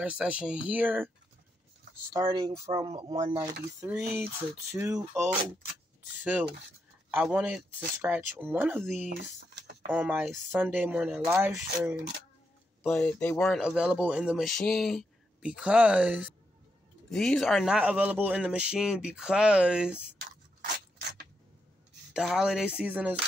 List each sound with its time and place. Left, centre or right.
0.0 s speech: centre
2.1 s speech: centre
9.1 s speech: right
9.8 s speech: centre
12.8 s speech: centre
22.1 s speech: centre